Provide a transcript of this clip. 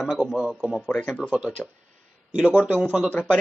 como por ejemplo Photoshop. Y lo corto en un fondo transparente.